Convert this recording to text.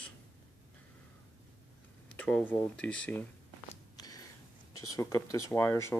12 volt DC. Just hook up this wire so